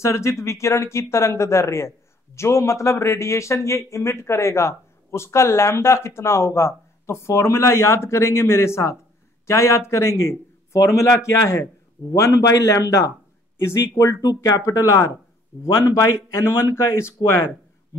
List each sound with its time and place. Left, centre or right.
0.0 s speech: left
14.2 s speech: left
16.2 s speech: left